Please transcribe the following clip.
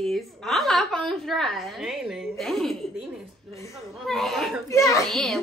All our phones dry. Ain't it? Dang. Yeah.